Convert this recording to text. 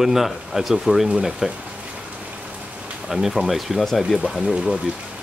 Isoflurane won't affect. I mean, from my experience, I did about 100 over this.